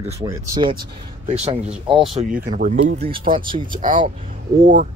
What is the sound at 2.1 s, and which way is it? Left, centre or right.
Speech, right.